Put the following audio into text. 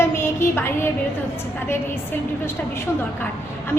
মেয়েকেই বাইরে বেরোতে হচ্ছে, তাদের এই সেলফ ডিফেন্সটা ভীষণ দরকার। আমি।